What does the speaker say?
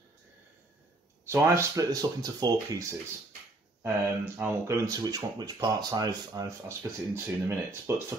So I've split this up into four pieces. I'll go into which parts I've split it into in a minute. But for